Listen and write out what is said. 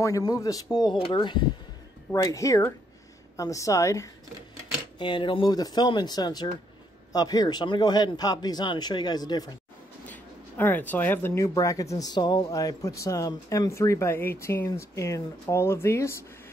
Going to move the spool holder right here on the side, and it'll move the filament sensor up here. So I'm going to go ahead and pop these on and show you guys the difference. Alright, so I have the new brackets installed. I put some M3 by 18s in all of these.